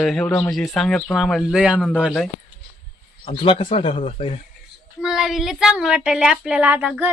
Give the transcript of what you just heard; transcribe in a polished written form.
एवढं म्हणजे सांगत पण आम्हाला लय आनंद व्हायलाय. आणि तुला कसं वाटत होतं पहिले? मला बी लय चांगलं वाटायला आपल्याला आता घर.